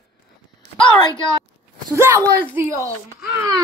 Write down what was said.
Alright, guys. So that was the.